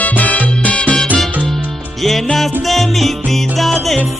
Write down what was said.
Llenaste mi vida de